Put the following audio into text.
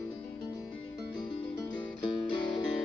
(no speech)